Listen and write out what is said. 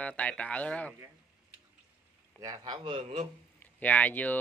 tài trợ đó. Gà thả vườn luôn. Gà vừa.